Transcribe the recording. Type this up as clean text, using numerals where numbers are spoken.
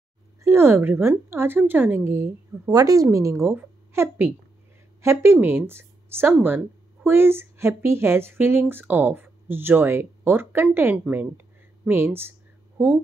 Hello everyone, आज हम जानेंगे what is meaning of happy. Happy means someone who is happy has feelings of joy or contentment, means who